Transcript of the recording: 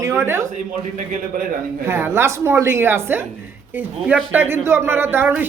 New model. এই মল্টিংটা গেলে পরে রানিং হয়ে হ্যাঁ, লাস্ট মল্ডিং এ আছে। এই পেয়ারটা কিন্তু আপনারা দারুণ।